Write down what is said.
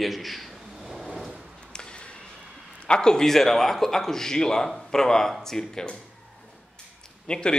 Ježiš. Ako vyzerala, ako žila prvá cirkev? Niektorí